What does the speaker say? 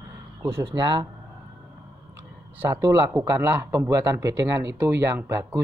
Khususnya satu, lakukanlah pembuatan bedengan itu yang bagus.